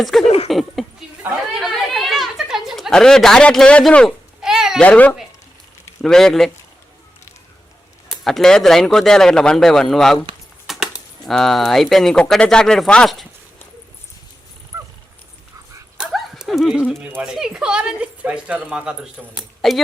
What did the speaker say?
అరే డాడీ, అట్లా వేయద్దు నువ్వు. జరుగు, నువ్వు వేయకలే. అట్లా వేయద్దు, లైన్ కొద్ది వేయాలి అట్లా one by one. నువ్వు ఆగు. అయిపోయింది, ఇంకొక్కటే చాక్లెట్, ఫాస్ట్. 5 star మాకు అదృష్టం ఉంది. అయ్యో.